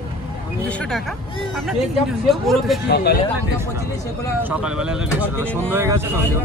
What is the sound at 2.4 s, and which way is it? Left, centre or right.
Speech, centre.